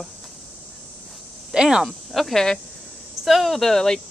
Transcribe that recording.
Damn. Okay. So the, like,